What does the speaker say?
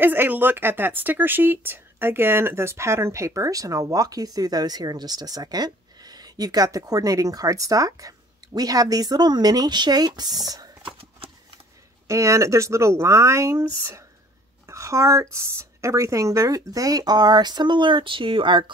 Is a look at that sticker sheet. Again, those pattern papers, and I'll walk you through those here in just a second. You've got the coordinating cardstock. We have these little mini shapes, and there's little limes, hearts, everything. They are similar to our